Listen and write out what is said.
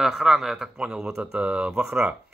Охрана, я так понял, вот эта вахра.